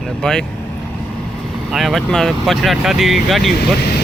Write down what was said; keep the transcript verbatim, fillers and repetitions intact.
એટલે ભાઈ, અહીંયા વચમાં પછડાટ ખાધી ગાડી ઉપર.